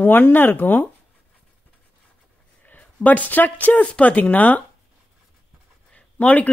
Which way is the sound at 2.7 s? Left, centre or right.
Left.